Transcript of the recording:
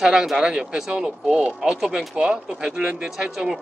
차랑 나란히 옆에 세워놓고 아우터뱅크와 또 배드랜드의 차이점을.